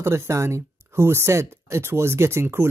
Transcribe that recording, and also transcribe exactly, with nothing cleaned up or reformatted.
الثاني: who said it was getting cooler.